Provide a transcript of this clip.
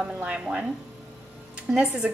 Lemon lime one. And this is a